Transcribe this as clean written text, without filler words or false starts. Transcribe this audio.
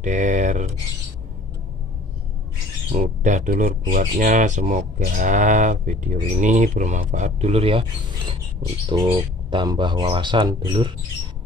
Der. Mudah dulur buatnya. Semoga video ini bermanfaat dulur ya, untuk tambah wawasan dulur.